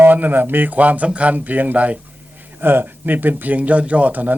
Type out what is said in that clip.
นั่นนะมีความสำคัญเพียงใด นี่เป็นเพียงย่อๆเท่านั้น